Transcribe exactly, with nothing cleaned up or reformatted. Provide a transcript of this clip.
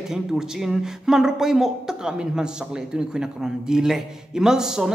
Thein tur chin man ro poimo taka min man sak le tuni khuina karon di le imal som.